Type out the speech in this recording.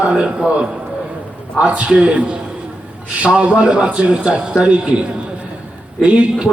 পর আজকে শাওয়াল মাসের 4 তারিখে ঈদ।